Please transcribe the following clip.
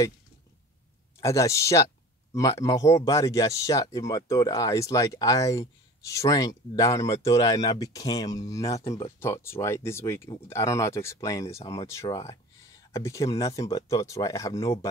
I got shot. My whole body got shot in my third eye. It's like I shrank down in my third eye and I became nothing but thoughts, right? This week, I don't know how to explain this. I'm gonna try. I became nothing but thoughts, right? I have no body.